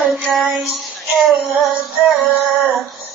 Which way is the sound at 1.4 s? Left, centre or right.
Centre.